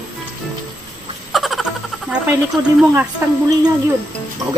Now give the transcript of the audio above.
Napay likod nimo nga hastang bulinga gyud. Mao.